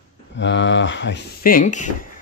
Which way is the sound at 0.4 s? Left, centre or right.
Left.